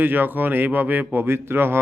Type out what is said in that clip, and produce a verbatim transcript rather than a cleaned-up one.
যখন এইভাবে পবিত্র হয়।